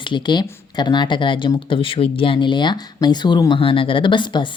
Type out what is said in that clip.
ಕರ್ನಾಟಕ ರಾಜ್ಯ ಮುಕ್ತ ವಿಶ್ವವಿದ್ಯಾನಿಲಯ, ಮೈಸೂರು ಮಹಾನಗರದ ಬಸ್ ಪಾಸ್.